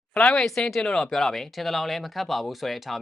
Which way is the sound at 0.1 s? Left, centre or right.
Left.